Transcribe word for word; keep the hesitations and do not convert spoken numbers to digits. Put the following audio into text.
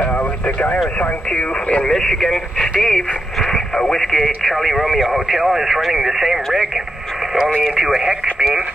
Uh, the guy I was talking to in Michigan, Steve, uh, Whiskey eight Charlie Romeo Hotel, is running the same rig, only into a hex beam.